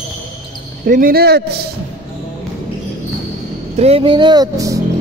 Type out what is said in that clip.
3 minutes. 3 minutes.